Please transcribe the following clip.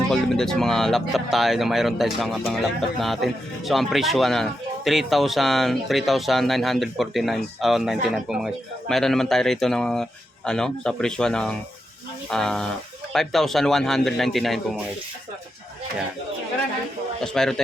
Naman sa mga laptop tayo na mayroon tayo sa mga laptop natin. So ang presyo na 3,000 3,949 oh, 99 po mga guys. Mayroon naman tayo rito ng ano sa presyo ng 5,199 po mga guys. Yan. Tapos mayroon tayo.